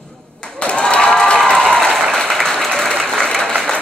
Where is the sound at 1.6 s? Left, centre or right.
Centre.